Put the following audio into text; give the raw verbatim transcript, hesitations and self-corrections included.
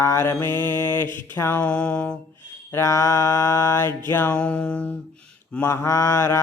पारमेष्ठ्यं राज्यं. महारा.